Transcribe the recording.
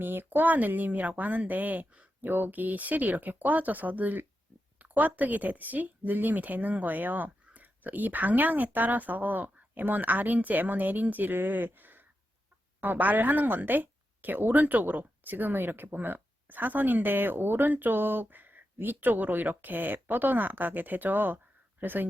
꼬아 늘림이라고 하는데 여기 실이 이렇게 꼬아져서 꼬아뜨기 되듯이 늘림이 되는 거예요. 그래서 이 방향에 따라서 M1R인지 M1L인지를 말을 하는 건데, 이렇게 오른쪽으로, 지금은 이렇게 보면 사선인데 오른쪽 위쪽으로 이렇게 뻗어나가게 되죠. 그래서.